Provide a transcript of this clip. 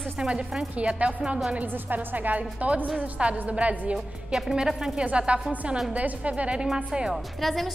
Sistema de franquia. Até o final do ano eles esperam chegar em todos os estados do Brasil e a primeira franquia já está funcionando desde fevereiro em Maceió. Trazemos